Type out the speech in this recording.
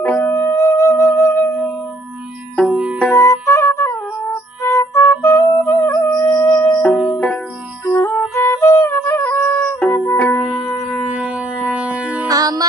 আমার।